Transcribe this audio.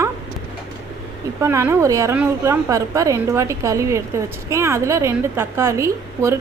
இப்போ நான் ஒரு 200 கிராம் பருப்பை 2 வாட்டி கழுவி எடுத்து வச்சுருக்கேன். அதில் 2 தக்காளி, 1